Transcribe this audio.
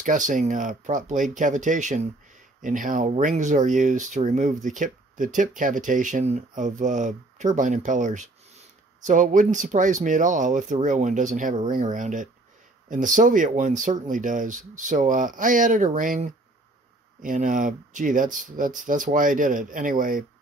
Discussing prop blade cavitation and how rings are used to remove the tip cavitation of turbine impellers. So it wouldn't surprise me at all if the real one doesn't have a ring around it. And the Soviet one certainly does. So I added a ring, and gee, that's why I did it. Anyway,